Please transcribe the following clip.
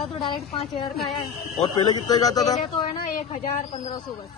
तो डायरेक्ट 5000 का आया है। और पहले कितने का आता था? पहले तो है ना 1000 1500 बस।